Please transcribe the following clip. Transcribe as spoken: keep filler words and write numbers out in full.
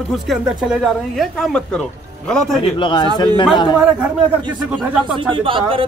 घुस के अंदर चले जा रहे हैं, ये काम मत करो, गलत है ये। मैं तुम्हारे घर में अगर किसी को भेजा तो अच्छा दिखता।